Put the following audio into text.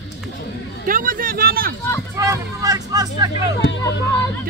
Go with it, Vanna!